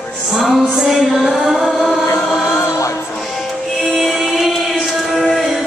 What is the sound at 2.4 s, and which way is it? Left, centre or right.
Chant, left.